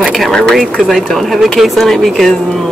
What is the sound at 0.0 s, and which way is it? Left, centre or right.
Speech, centre.